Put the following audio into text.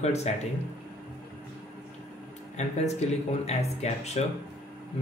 Setting, and friends, click on S capture.